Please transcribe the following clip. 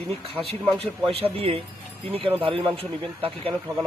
তিনি খাসির মাংসের পয়সা দিয়ে তিনি কেন ধাড়ির মাংস নেবেন? তাকে কেন ঠকানো?